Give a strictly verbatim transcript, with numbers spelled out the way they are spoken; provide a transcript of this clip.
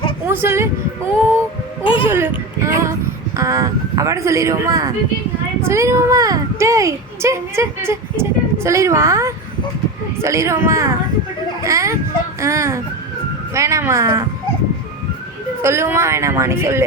ஊ சொல்லு, ஊ ஊ சொல்லு. ஆ ஆ அப்பாட்ட சொல்லிடுவோமா? சொல்லிடுவோமா? டேய், சே சே சே சே சொல்லிடுவான். சொல்லிடுவோமா? ஆ ஆ வேணாமா? சொல்லுவோமா வேணாமா? நீ சொல்லு.